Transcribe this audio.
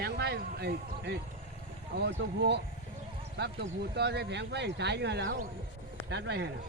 งไฟไอ้ เอาตัวผู้ ปลั๊กตัวผู้ต่อใส่แผงไฟสายอยู่หั่นแล้วตัดไว้ให้น่ะ